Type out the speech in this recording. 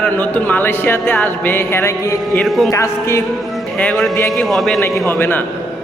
নতুন মালয়েশিয়াতে আসবে, হেরা কি এরকম কাজ কি হ্যাঁ করে দিয়া কি হবে নাকি হবে না?